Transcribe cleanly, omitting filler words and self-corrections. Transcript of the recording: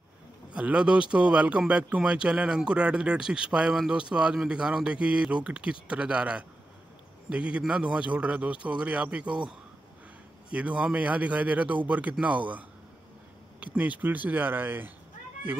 Hello दोस्तों, welcome back to my channel Ankur @651। दोस्तों आज मैं दिखा रहा हूँ, देखिए ये रॉकेट किस तरह जा रहा है। देखिए कितना धुआं छोड़ रहा है दोस्तों। अगर यहाँ पे को ये धुआं में यहाँ दिखाई दे रहा है तो ऊपर कितना होगा, कितनी स्पीड से जा रहा है ये।